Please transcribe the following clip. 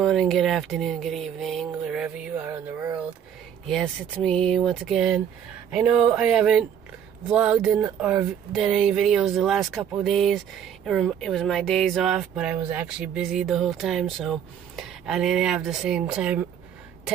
Morning, good afternoon, good evening, wherever you are in the world. Yes, it's me once again. I know I haven't vlogged or done any videos the last couple of days. It was my days off, but I was actually busy the whole time, so I didn't have the same time.